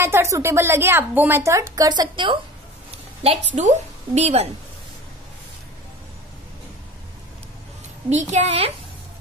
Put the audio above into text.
Method suitable लगे आप वो मेथड कर सकते हो। Let's do B1। B क्या है?